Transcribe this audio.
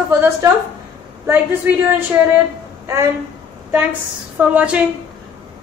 Of other stuff. Like this video and share it, and thanks for watching.